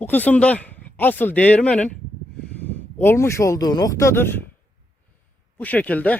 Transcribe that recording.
Bu kısımda asıl değirmenin olmuş olduğu noktadır. Bu şekilde.